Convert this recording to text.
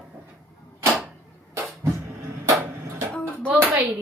બહુ કરી.